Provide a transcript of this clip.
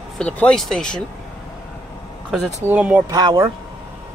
For the PlayStation, because it's a little more power.